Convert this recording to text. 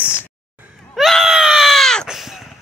Ah!